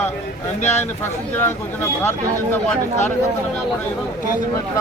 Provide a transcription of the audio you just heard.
అన్యాయాన్ని ప్రశ్నించడానికి వచ్చిన భారతీయ జనతా పార్టీ కార్యకర్తల మీద కూడా ఈరోజు కేసులు పెట్టడం.